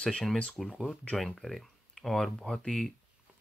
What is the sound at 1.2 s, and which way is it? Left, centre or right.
Speech, centre.